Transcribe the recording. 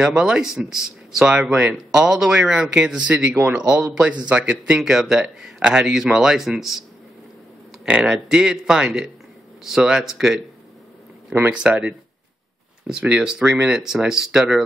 Up my license. So I went all the way around Kansas City, going to all the places I could think of that I had to use my license. And I did find it. So that's good. I'm excited. This video is 3 minutes and I stutter.